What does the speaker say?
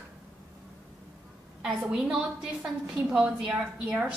As we know, different people, their ear